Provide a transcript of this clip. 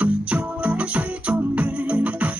秋来水中月。